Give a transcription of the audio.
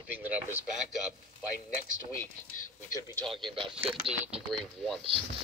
The numbers back up by next week. We could be talking about 50-degree warmth.